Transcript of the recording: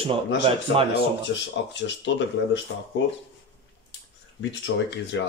Znaš, već manja suma. Ako ćeš to da gledaš tako, biti čovjek iz.